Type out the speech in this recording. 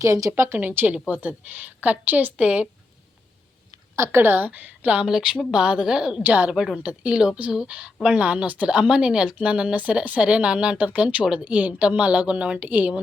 అని చెప్పి అక్కడి నుంచి వెళ్ళిపోతుంది. కట్ చేస్తే అక్కడ రామలక్ష్మి బాధగా జారబడి ఉంటుంది. ఈలోపు వాళ్ళ నాన్న వస్తాడు. అమ్మ నేను వెళ్తున్నానన్నా సరే, సరే నాన్న అంటది కానీ చూడదు. ఏంటమ్మా అలాగున్నావంటే, ఏముంది.